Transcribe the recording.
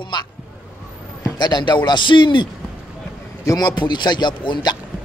Yadandaula sini yomwe aphulitsa Chaponda.